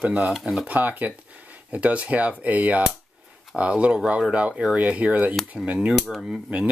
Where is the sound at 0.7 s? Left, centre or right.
Right.